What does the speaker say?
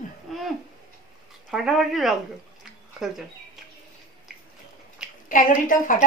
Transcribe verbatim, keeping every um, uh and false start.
হুম, ফাটাফাটি লাগছে খেতে। ক্যালোরিটাও ফাটা।